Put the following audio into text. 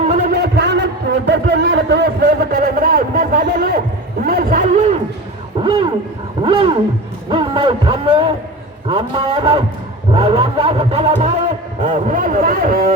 ไม่ได้กลางนั้นเป็นเพื่อนหน้าประตูเซฟสกัดลงมาได้ไม่สายได้ลูกไม่สายวิ่งวิ่งวิ่งวิ่งไม่ทันเลยเอามาไปพยายามย้ายสกัดออกมา ไม่ได้